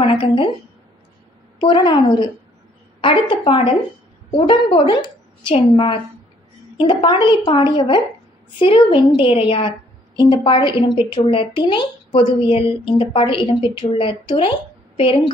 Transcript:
வணக்கங்கள். புறநானூறு. அடுத்த பாடல் உடம்பொடும் சென்மார். இந்த பாடலை பாடியவர் சிறுவெண்டேரையார். இந்த பாடல் இடம்பெற்றுள்ள திணை பொதுவியல். இந்த பாடல் இடம்பெற்றுள்ள துறை.